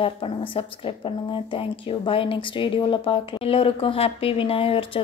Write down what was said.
Share பண்ணுங்கள், subscribe பண்ணுங்கள். Thank you, bye. Next வீடியோவில் பார்க்கலாம். எல்லோருக்கும் ஹாப்பி விநாயகர் சதுர்த்தி.